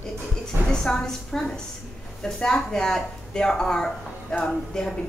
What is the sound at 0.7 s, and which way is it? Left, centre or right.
Speech, centre.